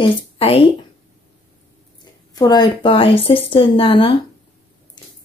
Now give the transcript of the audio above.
Is 8, followed by Sister Nana.